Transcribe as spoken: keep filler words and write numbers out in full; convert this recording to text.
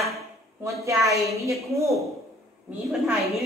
ຫົວໃຈ ມີຈັກຮູບ ມີເພິ່ນໃຫ້ມີ.